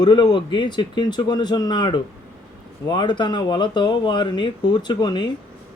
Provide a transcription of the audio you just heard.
ఒగ్గి చిక్కించుకొనుచున్నాడు. వాడు తన వలతో వారిని కూర్చుకొని.